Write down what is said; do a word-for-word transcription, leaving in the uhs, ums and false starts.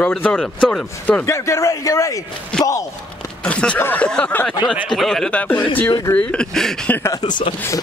Throw it, throw it at him, throw it at him, throw it at him. Get, get ready, get ready. Ball. All right, will you, will you edit that, please? Do you agree? Yes.